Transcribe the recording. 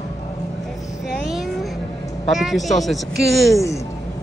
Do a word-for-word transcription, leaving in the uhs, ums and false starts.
The same. Barbecue sauce is good.